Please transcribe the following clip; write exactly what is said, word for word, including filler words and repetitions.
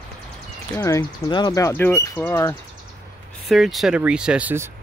Okay, well that'll about do it for our third set of recesses.